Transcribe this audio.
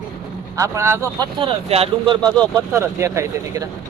આ પણ આ જો પથ્થર જ છે, આ ડુંગરમાં જો પથ્થર જ દેખાય છે દીકરા.